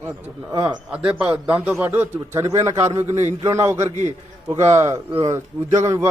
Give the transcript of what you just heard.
అదే దాంతోపాటు చనిపోయిన కార్మికుని ఇంట్లోన ఒకరికి ఒక ఉద్యోగం ఇవ్వాలి.